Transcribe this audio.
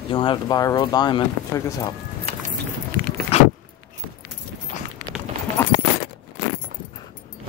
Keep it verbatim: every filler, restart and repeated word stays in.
You don't have to buy a real diamond. Check this out.